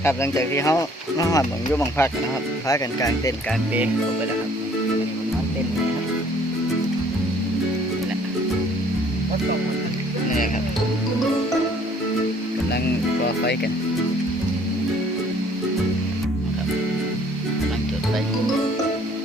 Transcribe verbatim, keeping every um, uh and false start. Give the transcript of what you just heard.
ครับหลังจากที่เขามาหอดหมองอยู่หมองพักนะครับพากันกางเต็นท์กางเปลผมไปแล้วครับวันนี้ผมนอนเต็นท์นะครับ นี่แหละ นี่ครับ กำลังก่อไฟกัน ครับ กำลังจุดไฟ